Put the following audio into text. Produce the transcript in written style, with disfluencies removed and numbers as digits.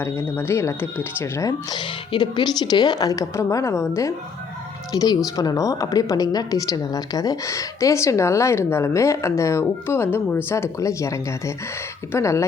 பாருங்கள், இந்த மாதிரி எல்லாத்தையும் பிரிச்சிடுறேன். இதை பிரிச்சுட்டு அதுக்கப்புறமா நம்ம வந்து இதை யூஸ் பண்ணணும். அப்படியே பண்ணிங்கன்னா டேஸ்ட்டு நல்லா இருக்காது. டேஸ்ட்டு நல்லா இருந்தாலுமே அந்த உப்பு வந்து முழுசாக அதுக்குள்ளே இறங்காது. இப்போ நல்லா.